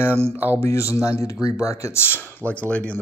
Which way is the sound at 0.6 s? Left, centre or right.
Left.